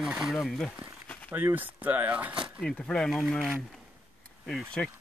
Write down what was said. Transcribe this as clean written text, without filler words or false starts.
Något du glömde. Ja, just det, ja. Inte för det är någon ursäkt.